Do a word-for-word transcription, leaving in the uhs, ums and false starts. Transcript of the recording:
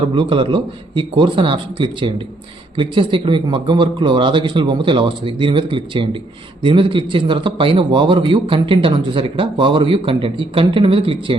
Blue కలర్లో ఈ course అనే ఆప్షన్ క్లిక్ చేయండి. క్లిక్ చేస్తే ఇక్కడ మీకు మగ్గం వర్క్లో రాధాకృష్ణుల బొమ్మతో ఇలా వస్తుంది. దీని మీద క్లిక్ చేయండి. దీని మీద క్లిక్ చేసిన తర్వాత పైన over view content అని చూసారు. ఇక్కడ over view content, ఈ కంటెంట్ మీద క్లిక్ చేయండి.